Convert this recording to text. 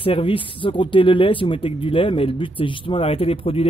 Service, sans compter le lait, si vous mettez que du lait, mais le but c'est justement d'arrêter les produits.